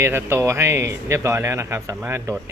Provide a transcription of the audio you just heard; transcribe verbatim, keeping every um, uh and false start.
Store ให้เรียบร้อยแล้วนะครับ สามารถโหลด